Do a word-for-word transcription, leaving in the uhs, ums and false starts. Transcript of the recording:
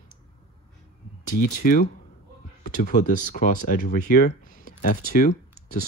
D two to put this cross edge over here, F two to